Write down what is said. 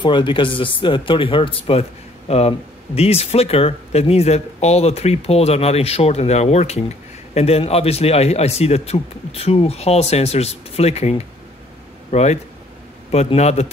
For it because it's 30 hertz, but these flicker. That means that all the three poles are not in short and they are working. And then obviously I see the two Hall sensors flickering, right? But not the